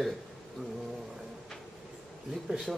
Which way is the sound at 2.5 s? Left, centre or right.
Right.